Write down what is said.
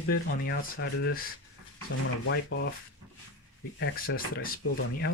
Bit on the outside of this, so I'm going to wipe off the excess that I spilled on the